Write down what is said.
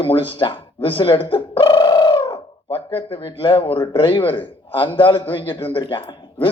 முழிச்சிட்டான். Whistle எடுத்து பக்கத்து வீட்டுல ஒரு டிரைவர் அந்த ஆளு தூங்கிட்டு இருந்திருக்கான்.